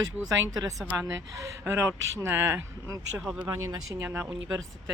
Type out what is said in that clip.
Ktoś był zainteresowany roczne przechowywanie nasienia na uniwersytecie.